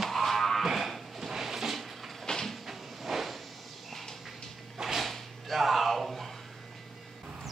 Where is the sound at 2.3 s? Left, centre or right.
Left.